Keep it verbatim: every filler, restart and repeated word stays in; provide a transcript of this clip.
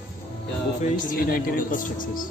Buffet is three ninety nine plus taxes.